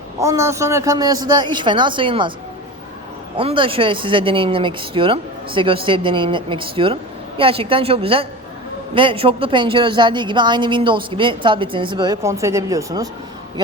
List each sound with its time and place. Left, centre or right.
0.2 s speech: centre
3.3 s speech: centre